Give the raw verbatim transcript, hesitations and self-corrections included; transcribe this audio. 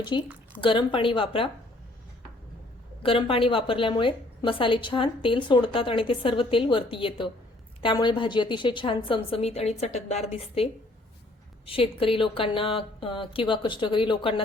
गरम पाणी वापरा. गरम पाणी वापरल्यामुळे मसाले छान तेल सोडतात आणि ते सर्व तेल वरती येतं, त्यामुळे भाजी अतिशय छान चमचमीत आणि चटकदार दिसते. शेतकरी लोकांना किंवा कष्टकरी लोकांना.